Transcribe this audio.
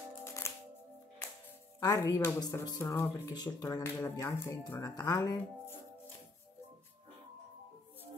Arriva questa persona nuova perché ha scelto la candela bianca entro Natale?